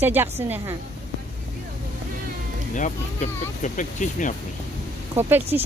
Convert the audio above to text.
Açacaksın ha. Ne yapmış? Köpek çiş mi yapmış? Köpek çiş.